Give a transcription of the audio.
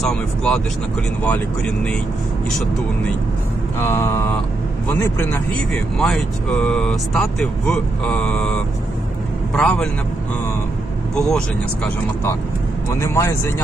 Самий вкладиш на колінвалі корінний і шатунний. Вони при нагріві мають стати в правильне положення, скажімо так. Вони мають зайняти.